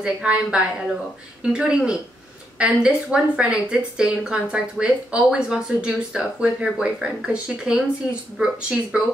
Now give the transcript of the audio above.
Like hi and bye, LOL, including me. And this one friend I did stay in contact with always wants to do stuff with her boyfriend because she claims she's broke.